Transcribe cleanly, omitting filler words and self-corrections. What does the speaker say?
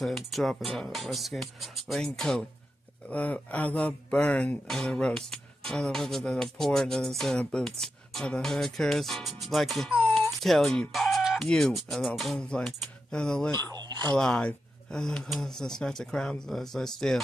Drop the rescue raincoat. I love burn and the roast. I love the poor and the boots. I love curse like to tell you, I love like alive. Snatch the crown, I still.